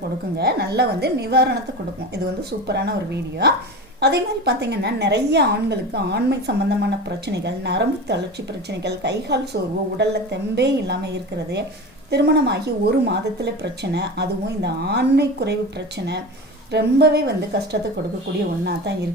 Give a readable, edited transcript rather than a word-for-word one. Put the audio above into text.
கொடுக்குங்க. நல்லா வந்து நிவாரணத்தை கொடுக்கும். இது வந்து சூப்பரான ஒரு வீடியோ. அதே மாதிரி பார்த்தீங்கன்னா நிறைய ஆண்களுக்கு ஆண்மை சம்பந்தமான பிரச்சனைகள், நரம்பு தளர்ச்சி பிரச்சனைகள், கைகால் சோர்வு, உடலில் தெம்பே இல்லாமல் இருக்கிறது, திருமணமாகி ஒரு மாதத்தில் பிரச்சனை, அதுவும் இந்த ஆண்மை குறைவு பிரச்சனை ரொம்பவே வந்து கஷ்டத்தை கொடுக்கக்கூடிய ஒன்றா தான் இருக்குது.